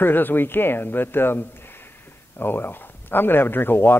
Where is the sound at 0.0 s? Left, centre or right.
Left.